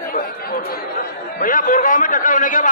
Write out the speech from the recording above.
भैया बोरगांव में टक्कर होने के बाद।